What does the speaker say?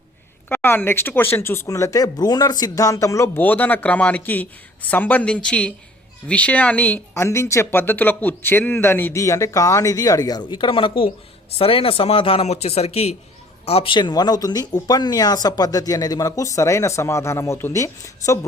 Next question చూసుకున్నట్లయితే Bruner సిద్ధాంతంలో బోధన క్రమానికి సంబంధించి విషయాన్ని అందించే పద్ధతులకు చెందనిది అంటే కానిది అడిగారు. ఇక్కడ మనకు సరైన సమాధానం వచ్చేసరికి ఆప్షన్ 1 అవుతుంది. ఉపన్యాస పద్ధతి అనేది మనకు సరైన సమాధానం అవుతుంది. సో